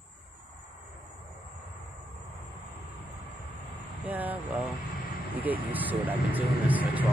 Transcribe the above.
Yeah, well, you get used to it. I've been doing this for 12.